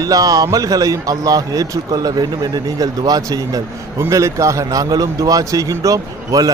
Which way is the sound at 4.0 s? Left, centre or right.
Right.